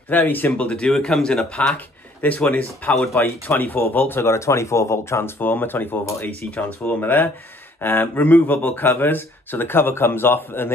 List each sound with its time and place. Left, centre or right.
0.1 s speech: left
0.5 s speech: centre
2.2 s speech: left
4.2 s speech: left
5.4 s speech: left